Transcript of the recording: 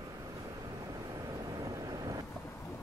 (no speech)